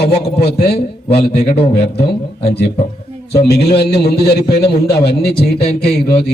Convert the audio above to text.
అవ్వకపోతే వాళ్ళు దిగడం వ్యర్థం అని చెప్పాం. సో మిగిలినవన్నీ ముందు జరిగిపోయినా ముందు అవన్నీ చేయటానికే ఈరోజు.